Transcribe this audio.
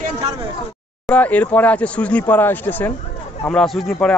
এরপরে আছে সুজনিপাড়া স্টেশন। আমরা সুজনিপাড়া।